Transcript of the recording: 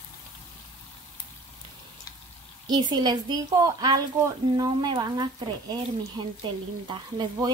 Y si les digo algo, no me van a creer, mi gente linda. Les voy